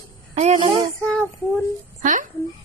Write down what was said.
Ayan, ano? Sabon. Ha?